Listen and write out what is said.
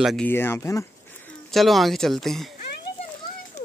लगी है यहाँ पे ना। चलो आगे चलते हैं।